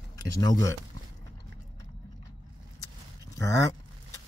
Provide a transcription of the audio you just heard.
It's no good. All right.